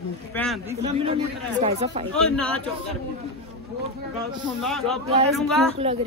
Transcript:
These guys are fighting. Guys, भूख लग।